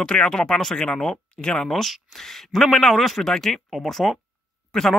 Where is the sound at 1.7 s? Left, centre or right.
Centre.